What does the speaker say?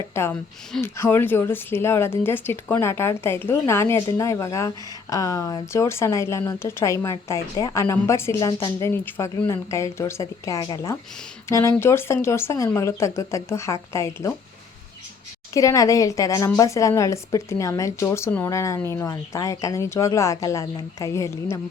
But ಅವಳು ಜೋಡಿಸ್ಲಿಲ್ಲ. ಅವಳು ಅದನ್ನು ಜಸ್ಟ್ ಇಟ್ಕೊಂಡು ಆಟ ಆಡ್ತಾಯಿದ್ಲು. ನಾನೇ ಅದನ್ನು ಇವಾಗ ಜೋಡ್ಸೋಣ ಇಲ್ಲ ಅಂತ ಟ್ರೈ ಮಾಡ್ತಾಯಿದ್ದೆ. ಆ ನಂಬರ್ಸ್ ಇಲ್ಲ ಅಂತಂದರೆ ನಿಜವಾಗ್ಲೂ ನನ್ನ ಕೈಯಲ್ಲಿ ಜೋಡ್ಸೋದಕ್ಕೆ ಆಗಲ್ಲ. ನಾನು ಹಂಗೆ ಜೋಡ್ಸ್ದಂಗೆ ಜೋಡ್ಸ್ದಂಗೆ ನನ್ನ ಮಗಳು ತೆಗ್ದು ತೆಗ್ದು ಹಾಕ್ತಾಯಿದ್ಲು. ಕಿರಣ್ ಅದೇ ಹೇಳ್ತಾ ಇದ್ದ, ನಂಬರ್ಸ್ ಎಲ್ಲ ಅಳಿಸ್ಬಿಡ್ತೀನಿ, ಆಮೇಲೆ ಜೋಡಿಸು ನೋಡೋಣ ನೀನು ಅಂತ. ಯಾಕಂದರೆ ನಿಜವಾಗ್ಲೂ ಆಗಲ್ಲ ಅದು ನನ್ನ ಕೈಯಲ್ಲಿ.